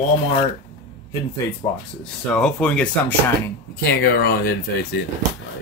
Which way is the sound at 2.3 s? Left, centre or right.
Centre.